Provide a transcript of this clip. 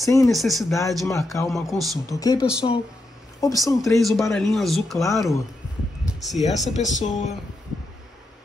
Sem necessidade de marcar uma consulta, ok, pessoal? Opção 3, o baralhinho azul claro. Se essa pessoa